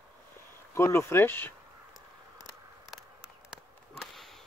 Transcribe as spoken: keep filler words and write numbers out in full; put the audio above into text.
كله fresh.